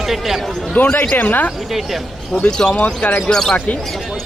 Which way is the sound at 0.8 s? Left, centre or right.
Left.